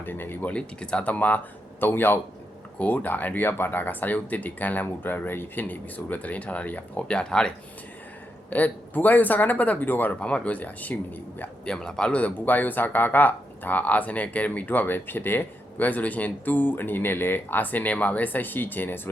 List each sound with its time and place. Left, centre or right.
0.0 s speech: left
0.5 s speech: centre
1.8 s speech: left; by 7.5 s centre
8.4 s speech: left
10.2 s speech: centre
11.6 s speech: centre
12.2 s speech: left